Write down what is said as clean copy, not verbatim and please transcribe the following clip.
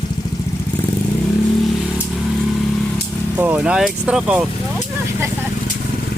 Oh, na-extra po.